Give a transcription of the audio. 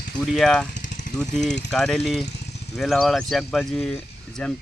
તુરિયા, દૂધી, કારેલી, વેલાવાળા શાકભાજી જેમ.